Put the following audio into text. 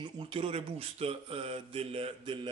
Ulteriore boost del